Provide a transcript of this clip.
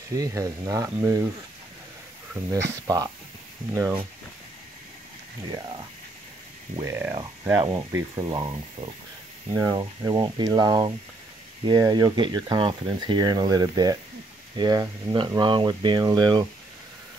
She has not moved from this spot. No. Yeah. Well, that won't be for long, folks. No, it won't be long. Yeah, you'll get your confidence here in a little bit. Yeah, there's nothing wrong with being a little.